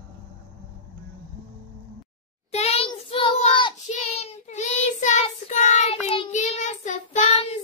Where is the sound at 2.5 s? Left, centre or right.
Left.